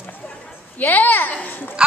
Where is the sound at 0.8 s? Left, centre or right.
Left.